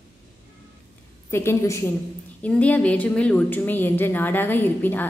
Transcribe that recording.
Second question, India வேற்றுமையில் ஒற்றுமை என்ற நாடாக இருப்பின்.